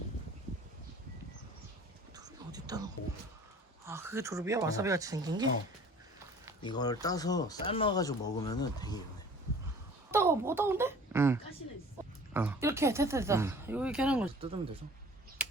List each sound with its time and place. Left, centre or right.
2.1 s whispering: centre
3.8 s speech: centre
6.6 s speech: centre
10.1 s a sound: centre
12.3 s speech: centre